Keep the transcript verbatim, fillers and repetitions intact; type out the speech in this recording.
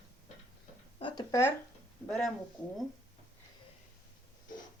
А тепер беремо муку.